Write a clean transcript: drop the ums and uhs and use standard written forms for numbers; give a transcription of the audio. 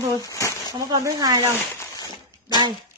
Thôi, không có con thứ hai đâu. Đây.